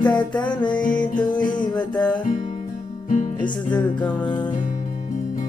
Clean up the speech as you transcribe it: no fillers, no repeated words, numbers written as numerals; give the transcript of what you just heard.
बताता नहीं, तू ही बता इस दिल का मैं।